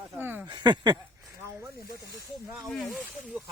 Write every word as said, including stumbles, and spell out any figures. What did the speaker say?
เออ เงามันนี่บ่ต้องไปคุ้มนะเอาเอาคุ้มอยู่